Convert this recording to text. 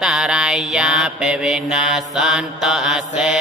antarāyāpi vinassantu